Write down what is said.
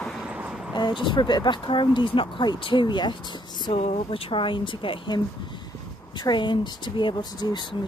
Just for a bit of background, he's not quite 2 yet, so we're trying to get him trained to be able to do some